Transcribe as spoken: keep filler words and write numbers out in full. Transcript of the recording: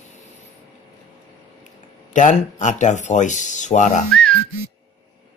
Dan ada voice, suara.